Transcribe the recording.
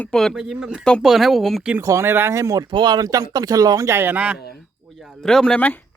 เปิด ไม่ยิ้มแบบ ต้องเปิดให้พวกผมกินของในร้านให้หมด เพราะว่ามันต้องฉลองใหญ่อะนะ โอ้ยอย่า เริ่มเลยไหม